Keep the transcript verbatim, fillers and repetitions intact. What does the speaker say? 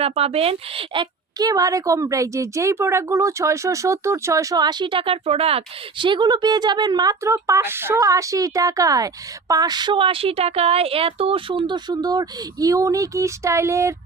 পাবেন একেবারে কম প্রাইজে। যেই প্রোডাক্টগুলো ছয়শো সত্তর, ছয়শো আশি টাকার প্রোডাক্ট, সেগুলো পেয়ে যাবেন মাত্র পাঁচশো আশি টাকায়। পাঁচশো আশি টাকায় এত সুন্দর সুন্দর ইউনিক স্টাইলের।